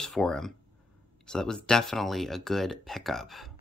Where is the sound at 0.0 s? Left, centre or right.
Centre.